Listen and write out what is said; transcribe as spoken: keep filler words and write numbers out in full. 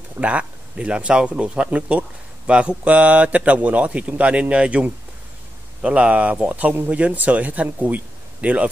Đá để làm sao cái độ thoát nước tốt. Và khúc uh, chất trồng của nó thì chúng ta nên uh, dùng đó là vỏ thông với dớn sợi hay than củi để loại.